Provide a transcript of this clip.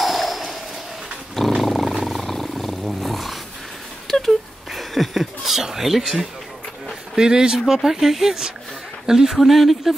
Toet, toet. Zo, Lexi. Wil je deze papa? Kijk eens. Een lief konijnenknuffel.